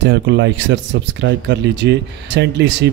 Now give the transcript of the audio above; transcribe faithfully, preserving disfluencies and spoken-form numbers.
Channel को like share subscribe कर लीजिए। रिसेंटली इसी।